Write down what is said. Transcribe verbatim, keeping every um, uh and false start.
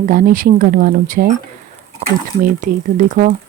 Garnishing કરવાનું છે કોથમીરથી. તો દેખો.